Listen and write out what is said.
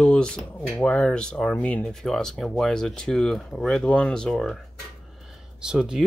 Those wires are mean, if you ask me why is it two red ones or so. Do you